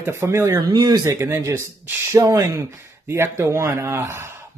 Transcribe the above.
The familiar music and then just showing the Ecto-1.